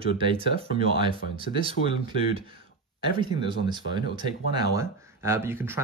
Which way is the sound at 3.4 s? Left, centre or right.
Centre.